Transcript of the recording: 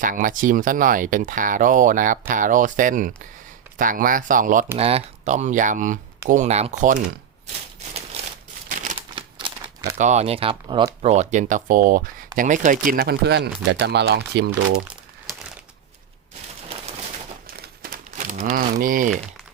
สั่งมาชิมซะหน่อยเป็นทาโร่นะครับ ทาโร่เส้น สั่งมาสองรสนะ ต้มยำกุ้งน้ำข้น แล้วก็นี่ครับรสโปรดเย็นตาโฟ ยังไม่เคยกินนะเพื่อนๆ เดี๋ยวจะมาลองชิมดู นี่